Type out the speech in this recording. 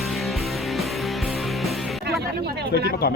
เคยคิดมาก่อน